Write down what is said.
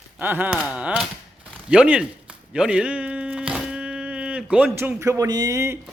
아하, 연일 곤충 표본이.